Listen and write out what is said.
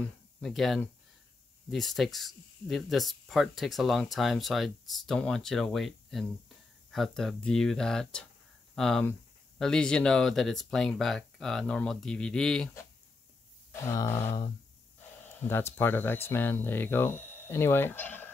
Again, this part takes a long time, so I just don't want you to wait and have to view that. At least you know that it's playing back normal DVD. That's part of Xman. There you go. Anyway.